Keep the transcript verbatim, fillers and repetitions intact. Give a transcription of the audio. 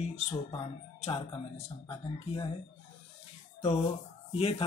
सोपान चार का मैंने संपादन किया है। तो ये था।